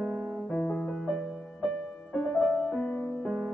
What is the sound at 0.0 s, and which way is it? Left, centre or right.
Music, centre.